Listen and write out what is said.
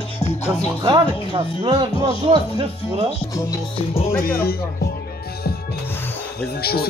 Das ist doch gerade krass, wenn man sowas trifft, oder? Wir sind schon.